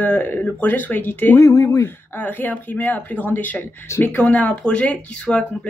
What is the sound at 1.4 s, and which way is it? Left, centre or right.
Speech, left.